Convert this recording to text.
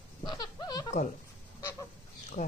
Kol.